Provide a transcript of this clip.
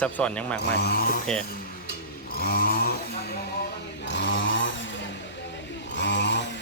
ซับซ้อนหยังมากมายชุดแพร